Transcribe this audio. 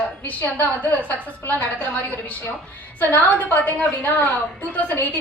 விஷயம் தான் வந்து சக்ஸஸ்ஃபுல்லாக நடக்கிற மாதிரி ஒரு விஷயம். ஸோ நான் வந்து பார்த்தீங்க அப்படின்னா 2018.